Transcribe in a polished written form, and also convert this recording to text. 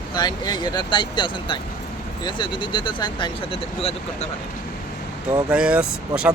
তাই এটার দায়িত্বে আছেন তাই, ঠিক আছে? যদি যেতে চান তাই সাথে যোগাযোগ করতে পারেন। তো গাইস, অসাধারণ।